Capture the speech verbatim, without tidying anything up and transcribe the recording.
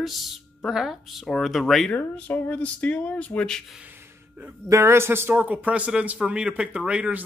Perhaps, or the Raiders over the Steelers, which there is historical precedence for me to pick the Raiders.